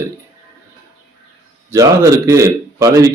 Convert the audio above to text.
ஜாதகருக்கு பதவி.